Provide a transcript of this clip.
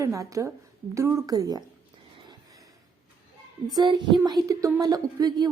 नातं दृढ करूया. जर ही माहिती तुम्हाला उपयोगी.